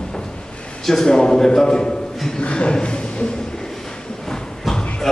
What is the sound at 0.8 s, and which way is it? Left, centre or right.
A man's voice, centre.